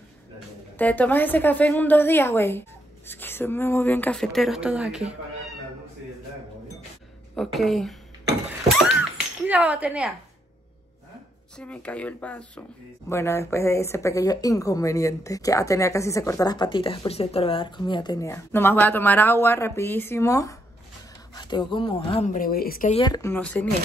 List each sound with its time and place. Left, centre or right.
0.7 s speech: centre
7.3 s speech: centre
8.5 s a sound: centre
9.5 s speech: centre
11.5 s speech: centre; by 22.9 s left
22.9 s speech: centre